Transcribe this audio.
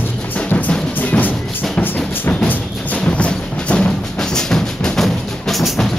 (no speech)